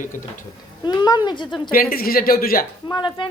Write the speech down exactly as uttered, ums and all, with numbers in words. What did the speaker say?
एकत्र ठेवतो. मम्मीची तुमच्या पॅन्टीच खिशात ठेव तुझ्या. मला.